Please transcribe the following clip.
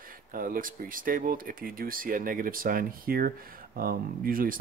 Now it looks pretty stable. If you do see a negative sign here, usually it's